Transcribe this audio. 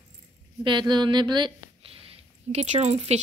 Bad little niblet. Get your own fish.